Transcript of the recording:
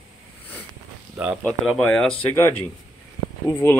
Dá pra trabalhar sossegadinho. O volante.